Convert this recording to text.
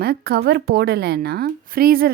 Cover போடலைன்னா freezer.